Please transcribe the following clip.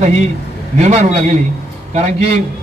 ही निर्माण होऊ लागलेली, कारण की.